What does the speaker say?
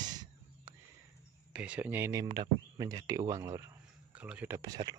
Besoknya ini menjadi uang lur, kalau sudah besar lur.